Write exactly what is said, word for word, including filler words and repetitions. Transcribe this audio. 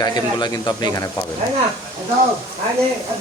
আইটেমগুলো কিন্তু আপনি এখানে পাবেন।